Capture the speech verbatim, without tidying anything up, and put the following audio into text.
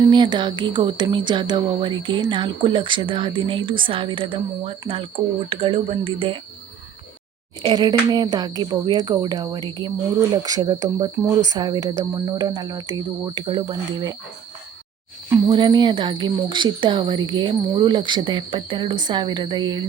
ಮೊದಲನೆಯದಾಗಿ ಗೌತಮಿ ಜಾಧವ್ ಅವರಿಗೆ ನಾಲ್ಕು ಲಕ್ಷದ ಹದಿನೈದು ಸಾವಿರದ ಮೂವತ್ತ್ನಾಲ್ಕು ವೋಟ್ಗಳು ಬಂದಿದೆ. ಎರಡನೆಯದಾಗಿ ಭವ್ಯಗೌಡ ಅವರಿಗೆ ಮೂರು ಲಕ್ಷದ ತೊಂಬತ್ತ್ಮೂರು ಸಾವಿರದ ಮುನ್ನೂರ ನಲವತ್ತೈದು ವೋಟ್ಗಳು ಬಂದಿವೆ. ಮೂರನೆಯದಾಗಿ ಮೋಕ್ಷಿತಾ ಅವರಿಗೆ ಮೂರು ಲಕ್ಷದ ಎಪ್ಪತ್ತೆರಡು ಸಾವಿರದ.